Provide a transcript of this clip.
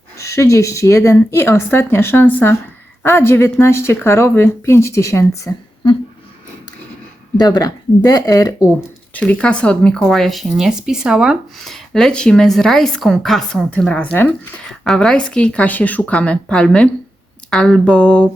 31 i ostatnia szansa, a 19 karowy, 5000. Dobra, DRU, czyli kasa od Mikołaja się nie spisała. Lecimy z rajską kasą tym razem, a w rajskiej kasie szukamy palmy albo